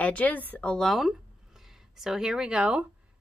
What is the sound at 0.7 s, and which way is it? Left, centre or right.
A woman's voice, centre.